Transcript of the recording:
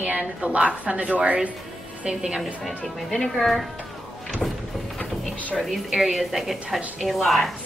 And the locks on the doors. Same thing, I'm just gonna take my vinegar, make sure these areas that get touched a lot.